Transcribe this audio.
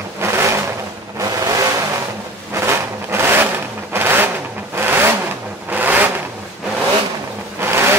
(no speech)